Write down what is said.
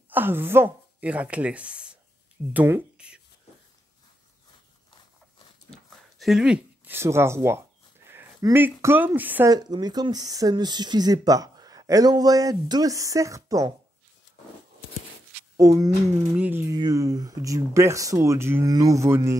avant Héraclès. Donc, c'est lui qui sera roi. Mais comme si ça ne suffisait pas, elle envoya deux serpents au milieu du berceau du nouveau-né.